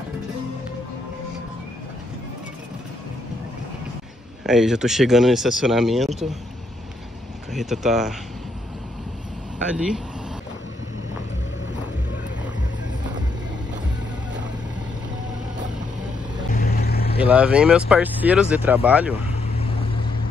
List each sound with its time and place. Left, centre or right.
4.5 s speech: centre
7.5 s speech: centre
9.8 s speech: centre
16.5 s vehicle: left
17.2 s speech: centre
19.5 s vehicle: centre